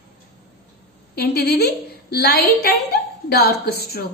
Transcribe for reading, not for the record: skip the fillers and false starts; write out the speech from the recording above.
ఏంటిది ఇది? Light and dark stroke.